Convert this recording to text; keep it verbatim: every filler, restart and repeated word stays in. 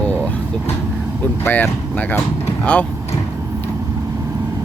รุ่นแปดนะครับ เอา